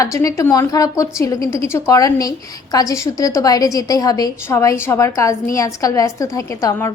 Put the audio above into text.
তার জন্য একটু মন খারাপ করছিল, কিন্তু কিছু করার নেই, কাজের সূত্রে তো বাইরে যেতেই হবে। সবাই সবার কাজ নিয়ে আজকাল ব্যস্ত থাকে, তো আমার।